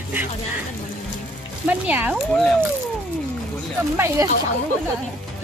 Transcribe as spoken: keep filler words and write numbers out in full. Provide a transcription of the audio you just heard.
มันเหนียว คนแล้ว คนแล้ว ก็ไม่ได้สองคน